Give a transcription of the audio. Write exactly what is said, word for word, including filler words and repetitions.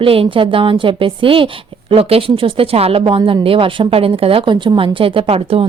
ఏం చేద్దాం అని చెప్పేసి లొకేషన్ చూస్తే చాలా బాగుందండి. వర్షం పడింది కదా, కొంచెం మంచి అయితే పడుతూ.